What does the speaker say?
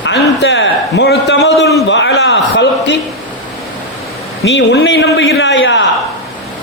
அந்த முஅ்தமதுன் வஅலா ஹல்கி, நீ உன்னை நம்புகிறாயா?